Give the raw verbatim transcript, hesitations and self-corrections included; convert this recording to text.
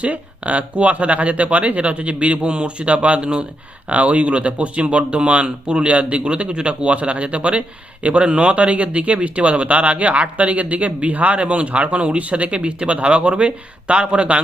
কুয়াশা দেখা যেতে পারে, যেটা হচ্ছে যে বীরভূম, মুর্শিদাবাদ, ওইগুলোতে, পশ্চিম বর্ধমান, পুরুলিয়ার দিকগুলোতে কিছুটা কুয়াশা দেখা যেতে পারে। এরপরে ন তারিখের দিকে বৃষ্টিপাত হবে। তার আগে আট তারিখের দিকে বিহার এবং ঝাড়খণ্ড, উড়িষ্যা থেকে বৃষ্টিপাত ধাওয়া করবে। তারপরে।